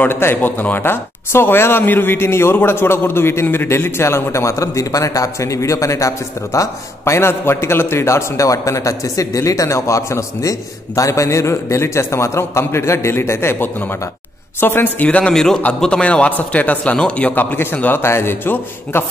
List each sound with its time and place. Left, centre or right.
0.0 s a man's voice: left
7.2 s a man's voice: left
15.0 s speech: centre
15.3 s a man's voice: centre
17.4 s speech: left
18.0 s speech: left